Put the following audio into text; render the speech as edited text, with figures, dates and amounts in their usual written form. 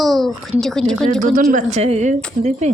খুঞ্চু খুঞ্চু খুঞ্চু। দুজন বাচ্চা দেখবি।